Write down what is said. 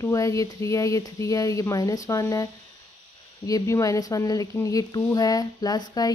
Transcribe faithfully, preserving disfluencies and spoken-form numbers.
To है, ये three है, ये थ्री है, ये माइनस वन है, ये भी माइनस वन है, लेकिन ये टू है प्लस का है।